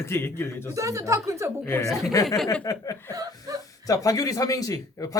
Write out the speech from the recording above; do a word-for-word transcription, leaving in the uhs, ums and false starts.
이렇게 얘기를 해줬습니다. 유달산 다 근처 목포시. 예. 자, 박유리 삼행시.